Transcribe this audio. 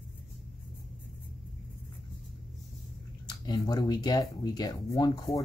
And what do we get? We get 1/4.